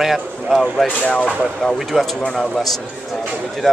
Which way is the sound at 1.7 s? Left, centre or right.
Centre.